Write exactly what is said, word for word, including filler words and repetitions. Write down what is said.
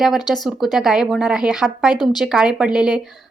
चेहऱ्यावरच्या सुरकुत्या गायब होणार आहे. हातपाय तुमचे काळे पडलेले.